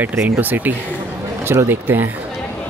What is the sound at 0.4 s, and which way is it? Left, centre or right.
Speech, right.